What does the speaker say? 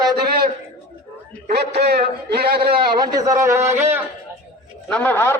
ಇದ್ದೀವಿ. ಇವತ್ತು ಈಗಾಗಲೇ ಅವಂತಿ ಸರ್ ಅವರ ಹಾಗೆ ನಮ್ಮ ಭಾರತ.